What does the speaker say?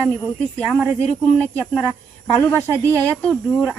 আমি বলতেছি, আমার যেরকম নাকি আপনারা ভালোবাসা দিয়ে এত দূর।